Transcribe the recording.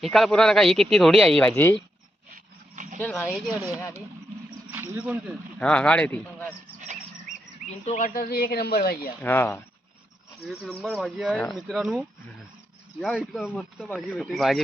हिकाला पुराणा का ही किती थोडी आहे ही भाजी. चल भाजी काढूया आधी. ही कोणती? हा, काढ ती. पिंटू काढता एक नंबर भाजी आहे. हा. एक नंबर भाजी आहे मित्रांनो, या इथं मस्त भाजी भेटेल. भाजी.